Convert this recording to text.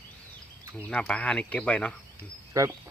โอ้ น้ำปลาห่านี่เก็บไว้เนาะ เก็บ